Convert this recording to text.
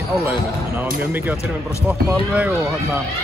Álaginu. Þannig að það var mjög mikilvægt fyrir mig bara að stoppa alveg og hérna.